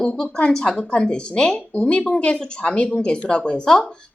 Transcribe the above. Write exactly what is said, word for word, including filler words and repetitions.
우극한, 좌극한 대신에 우미분계수, 좌미분계수라고 해서.